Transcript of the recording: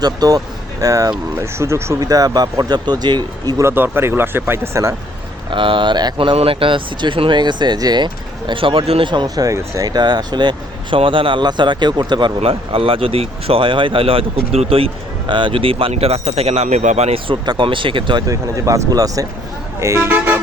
পর্যাপ্ত সুযোগ সুবিধা বা পর্যাপ্ত যে ইগুলো দরকার এগুলো আসলে পাইতেছে না। আর এখন এমন একটা সিচুয়েশন হয়ে গেছে যে সবার জন্য সমস্যা হয়ে গেছে। এটা আসলে সমাধান আল্লাহ ছাড়া কেউ করতে পারবো না। আল্লাহ যদি সহায় হয় তাহলে হয়তো খুব দ্রুতই যদি পানিটা রাস্তা থেকে নামে বা পানির স্রোতটা কমে, সেক্ষেত্রে হয়তো এখানে যে বাসগুলো আছে এই।